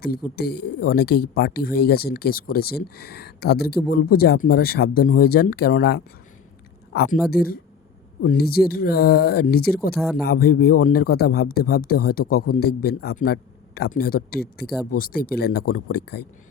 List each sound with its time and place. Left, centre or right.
0.3 s speech: left
9.9 s speech: centre
10.2 s speech: left